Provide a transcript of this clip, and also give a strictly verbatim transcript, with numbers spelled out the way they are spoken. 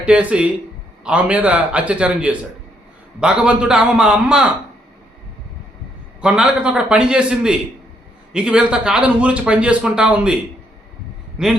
కట్టేసి ఆమె మీద అత్యాచారం చేశాడు. భగవంతుడు, ఆమె మా అమ్మ, కొన్నాళ్ళ క్రితం అక్కడ పని చేసింది, ఇంక వీళ్ళతో కాదని ఊరొచ్చి పని చేసుకుంటా ఉంది. నేను.